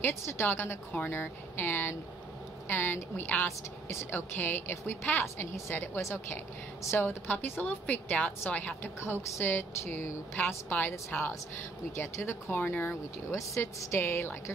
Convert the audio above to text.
It's the dog on the corner, and we asked, is it okay if we pass? And he said it was okay. So the puppy's a little freaked out, so I have to coax it to pass by this house. We get to the corner, we do a sit stay like you're